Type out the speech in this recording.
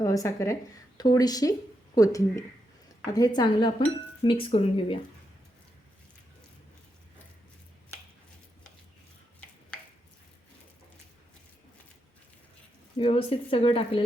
साखर आहे, थोडीशी कोथिंबीर. आता हे चांगलं आपण मिक्स करून घेऊया. व्यवस्थित सगळं टाकलेलं.